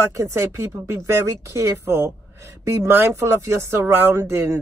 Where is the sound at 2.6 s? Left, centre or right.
Right.